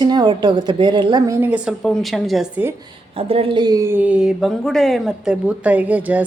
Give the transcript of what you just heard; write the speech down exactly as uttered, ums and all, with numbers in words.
ಹೊರಟೋಗುತ್ತೆ. ಬೇರೆಲ್ಲ ಮೀನಿಗೆ ಸ್ವಲ್ಪ ಹುಣ್ಸೆಹಣ್ಣು ಜಾಸ್ತಿ, ಅದರಲ್ಲಿ ಬಂಗುಡೆ ಮತ್ತು ಬೂತಾಯಿಗೆ ಜಾಸ್ತಿ.